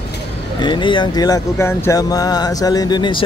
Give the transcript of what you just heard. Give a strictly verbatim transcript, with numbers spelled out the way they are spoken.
Ini yang dilakukan jamaah asal Indonesia.